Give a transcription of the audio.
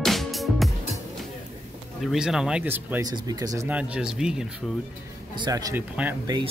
The reason I like this place is because it's not just vegan food, it's actually plant-based.